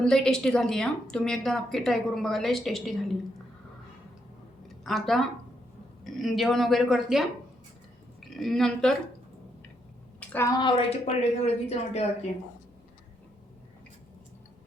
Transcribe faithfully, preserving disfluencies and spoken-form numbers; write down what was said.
लई टेस्टी झाली आहे. तुम्ही एकदा नक्की ट्राय करून बघा, लईच टेस्टी झाली. आता जेवण वगैरे करते, नंतर काम आवरायचे पडले सगळे किचन वाट्यावरचे.